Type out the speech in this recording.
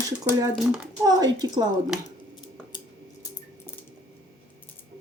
Шоколадні. Ой, текла одна.